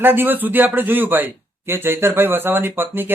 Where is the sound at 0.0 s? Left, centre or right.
Right.